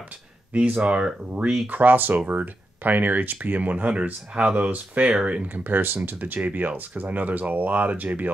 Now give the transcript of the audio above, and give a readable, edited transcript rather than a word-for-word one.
These are re-crossovered Pioneer HPM100s, how those fare in comparison to the JBLs, because I know there's a lot of JBL